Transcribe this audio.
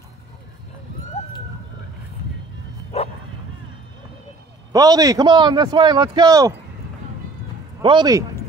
Boldy, come on, this way, let's go. Boldy.